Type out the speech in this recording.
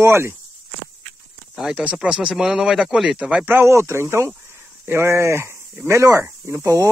Colhe. Tá? Então essa próxima semana não vai dar colheita, vai para outra. Então é melhor indo para